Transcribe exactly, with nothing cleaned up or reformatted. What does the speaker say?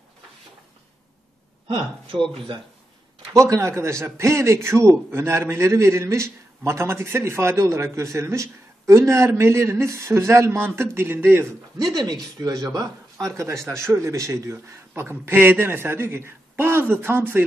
Ha, çok güzel. Bakın arkadaşlar, P ve Q önermeleri verilmiş. Matematiksel ifade olarak gösterilmiş. Önermelerini sözel mantık dilinde yazın. Ne demek istiyor acaba? Arkadaşlar şöyle bir şey diyor. Bakın P'de mesela diyor ki bazı tam sayı